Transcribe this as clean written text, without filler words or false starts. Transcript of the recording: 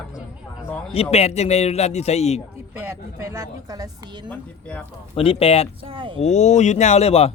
28จังไดรัดที่ไสอีก ที่8ที่ไปรัดอยู่กาฬสินธุ์ วันที่8 ใช่ โอ้หยุดยาวเลยบ่